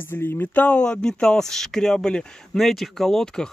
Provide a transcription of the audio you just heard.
И металл об металл шкрябали. На этих колодках.